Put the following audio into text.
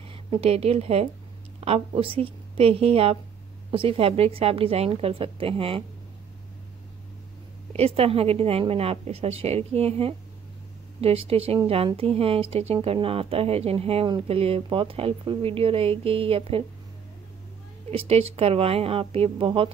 Material है, आप उसी पे ही आप उसी फैब्रिक से आप डिज़ाइन कर सकते हैं। इस तरह के डिज़ाइन मैंने आपके साथ शेयर किए हैं। जो स्टिचिंग जानती हैं, स्टिचिंग करना आता है जिन्हें, उनके लिए बहुत हेल्पफुल वीडियो रहेगी, या फिर स्टिच करवाएं आप, ये बहुत।